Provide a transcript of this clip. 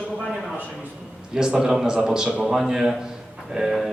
Na maszynistów. Jest ogromne zapotrzebowanie.